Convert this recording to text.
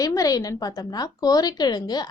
செய்முறை என்னன்னு பார்த்தோம்னா, கோரைக்கிழங்கு